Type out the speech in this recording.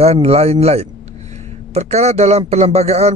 Dan lain-lain. Perkara dalam Perlembagaan.